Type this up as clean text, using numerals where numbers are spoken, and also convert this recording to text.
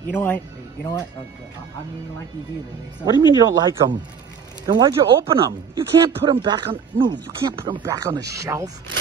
You know what? You know what? I don't even like these either. They suck. What do you mean you don't like them? Then why'd you open them? You can't put them back on... Move. You can't put them back on the shelf.